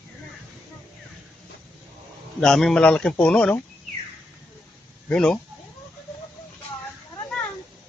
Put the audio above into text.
Daming malalaking puno, no? Yun, oh.